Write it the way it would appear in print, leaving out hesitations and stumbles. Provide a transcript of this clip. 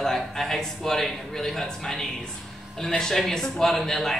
Like, I hate squatting, it really hurts my knees. And then they show me a squat and they're like,